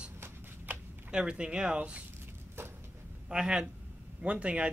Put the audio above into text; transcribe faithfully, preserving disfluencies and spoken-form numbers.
Everything else, I had one thing I